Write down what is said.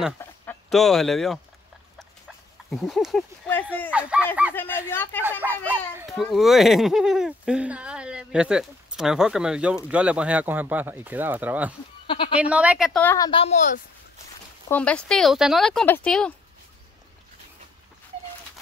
Todo se le vio. Pues sí se me vio que se me ve. Uy. Enfóqueme, yo le voy a coger pasa y quedaba trabajo. Y no ve que todas andamos con vestido. Usted no anda con vestido.